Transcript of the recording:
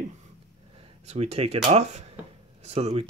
So we take it off so that we